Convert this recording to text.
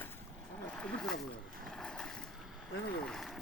Evet, öbür tarafa doğru. Yana doğru.